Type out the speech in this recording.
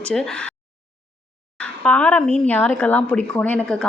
பாறை மீன் யாருக்கெல்லாம் பிடிக்கும்னு எனக்கு.